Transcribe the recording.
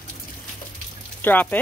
Drop it.